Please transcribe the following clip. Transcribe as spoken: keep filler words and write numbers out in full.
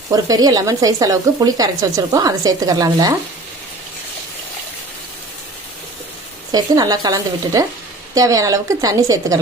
ஒரு பெரிய lemon size அளவுக்கு புளி கரைச்சி வச்சுருக்கோம், அதை சேர்த்துக்கலாம். அதில் சேர்த்து நல்லா கலந்து விட்டுட்டு தேவையான அளவுக்கு தண்ணி சேர்த்துக்கலாம்.